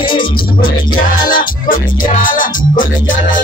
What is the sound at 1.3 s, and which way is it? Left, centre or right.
Music, left.